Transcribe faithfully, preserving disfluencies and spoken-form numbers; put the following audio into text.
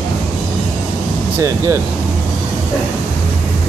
ten, good.